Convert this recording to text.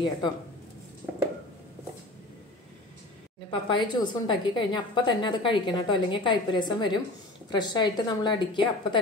കേട്ടോ. പിന്നെ പപ്പായ ജ്യൂസ് ഉണ്ടാക്കി കഴിഞ്ഞാൽ അപ്പം തന്നെ അത് കഴിക്കണം കേട്ടോ, അല്ലെങ്കിൽ കയ്പ്പ് രസം വരും. ഫ്രഷായിട്ട് നമ്മൾ അടിക്കുക, അപ്പം തന്നെ.